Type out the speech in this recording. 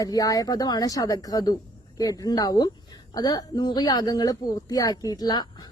പര്യായപദമാണ് ശതക്രതു, കേട്ടിട്ടുണ്ടാവും. അത് 100 യാഗങ്ങൾ പൂർത്തിയാക്കിയിട്ടുള്ള